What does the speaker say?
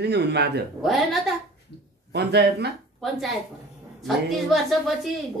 हुनुभएको थियो? भएन त। पञ्चायतमा? पञ्चायतमा 36 वर्षपछि।